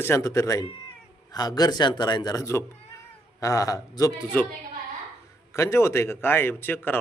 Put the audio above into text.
शांत तरी राहीन. हा, घर शांत राहीन जरा. झोप. हा हा, झोप तू झोप. खंज होतंय का काय चेक करावं.